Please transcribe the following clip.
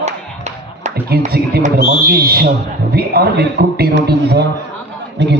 नक्कीच इथे मात्र मंगेश VR Kunte टीमचा नक्कीच.